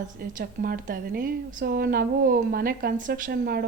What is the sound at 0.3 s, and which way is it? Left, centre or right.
A woman's voice, right.